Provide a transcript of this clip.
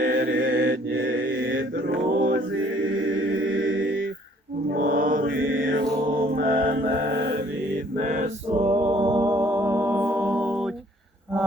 Рідні і друзі, в могилу мене віднесуть.